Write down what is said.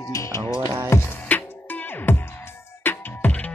Ahora.